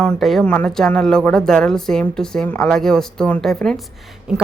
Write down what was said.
ఉంటాయో మన ఛానల్లో కూడా ధరలు same to same అలాగే వస్తూ ఉంటాయి ఫ్రెండ్స్. ఇంకా.